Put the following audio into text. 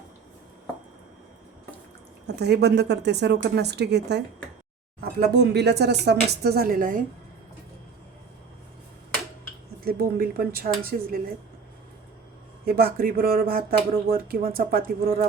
आता हे बंद करते, सर्व करण्यासाठी घेत आहे. आपला बोंबिलाचा रस्सा मस्त झालेला आहे. यातले बोंबील पण छान शिजलेले आहेत. हे भाकरीबरोबर, भाताबरोबर किंवा चपातीबरोबर.